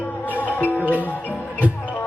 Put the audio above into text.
เอา